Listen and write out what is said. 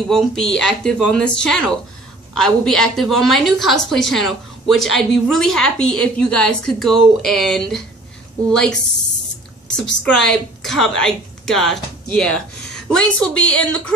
Won't be active on this channel. I will be active on my new cosplay channel, which I'd be really happy if you guys could go and like, subscribe, comment. Yeah. Links will be in the